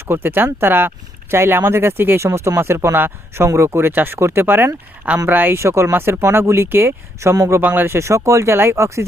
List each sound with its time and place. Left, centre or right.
0.0 s speech: right
7.6 s speech: right
7.9 s speech: right